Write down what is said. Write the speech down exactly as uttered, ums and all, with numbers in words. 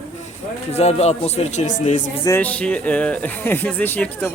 Güzel bir atmosfer içerisindeyiz. Bize şiir, e, bize şiir kitabı.